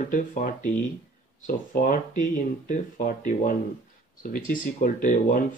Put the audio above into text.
To 40. So 40 into 41, so which is equal to 1.